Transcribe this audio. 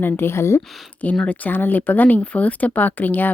நன்றிகள். என்னோடய சேனல் இப்போ தான் நீங்கள் ஃபர்ஸ்ட்டு பார்க்குறீங்க.